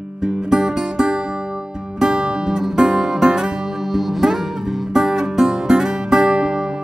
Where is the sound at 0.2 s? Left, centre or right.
Centre.